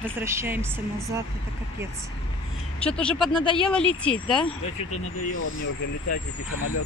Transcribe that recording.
Возвращаемся назад, это капец. Что-то уже поднадоело лететь, да? Да, что-то надоело мне уже летать, эти самолеты.